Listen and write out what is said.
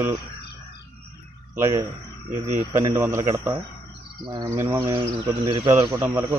అలాగే ఇది 1200 గడప మినిమం కొద్ది నిరుపేదల కుటుంబాలకు.